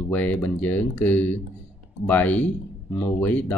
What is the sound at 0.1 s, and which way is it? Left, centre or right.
Speech, left.